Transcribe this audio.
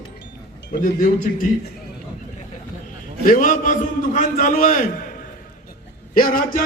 म्हणजे देवचिठ्ठी. तेव्हापासून दुकान चालू आहे या राज्यात.